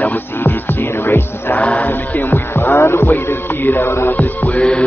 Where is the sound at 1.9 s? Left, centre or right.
Left.